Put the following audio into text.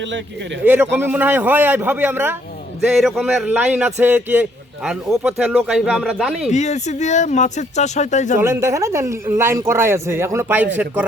এরকমই মনে হয় হয় ভাবি আমরা যে এরকমের লাইন আছে কি, আর ও পথে লোক আসবে আমরা জানি। পিএসসি দিয়ে মাছের চাষ হয় তাই জানি। চলেন দেখেন না যে লাইন করাই আছে, এখনো পাইপ সেট করা।